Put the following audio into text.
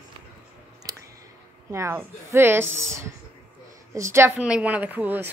Now, this is definitely one of the coolest